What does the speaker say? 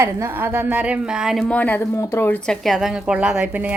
അതന്നേരം അനുമോൻ അത് മൂത്രം ഒഴിച്ചൊക്കെ അതങ്ങ് കൊള്ളാതായി. പിന്നെ.